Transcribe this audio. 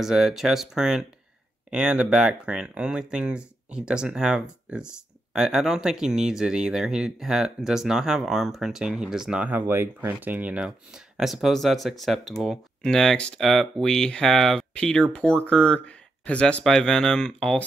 Has a chest print and a back print. Only things he doesn't have is, I don't think he needs it either. He does not have arm printing. He does not have leg printing, you know. I suppose that's acceptable. Next up, we have Peter Porker, Possessed by Venom.